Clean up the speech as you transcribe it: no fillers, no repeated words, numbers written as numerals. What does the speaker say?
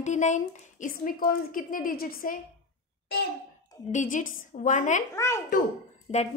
99 इसमें कौन कितने डिजिट्स है? 10. Digits 1 and 2. That.